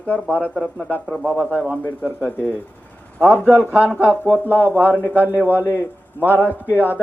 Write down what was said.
Bharat Ratna doctor Baba Saheb Ambedkar कहते हैं। अफजल खान का कोतला बाहर निकालने वाले महाराष्ट्र के।